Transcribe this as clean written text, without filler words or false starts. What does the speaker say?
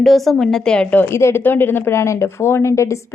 ദിവസം മുന്നത്തെ കേട്ടോ. ഇത് എടുത്തുകൊണ്ടിരുന്നപ്പോഴാണ് എന്റെ ഫോണിന്റെ ഡിസ്പ്ലേ.